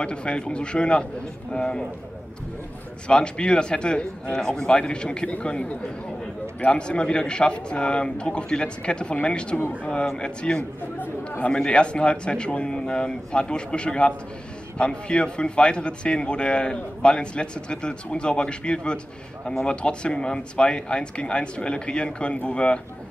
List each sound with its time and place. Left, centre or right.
0.0 s a man's voice: centre
3.1 s a man's voice: centre
11.0 s chatter: left
11.5 s a man's voice: centre